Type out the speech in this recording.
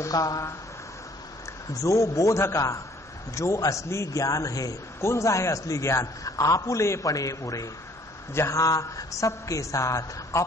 का जो बोध का जो असली ज्ञान है, कौन सा है असली ज्ञान? आपुलेपणे उरे, जहां सबके साथ।